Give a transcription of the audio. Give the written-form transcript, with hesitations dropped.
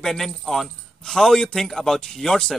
Dependent on how you think about yourself.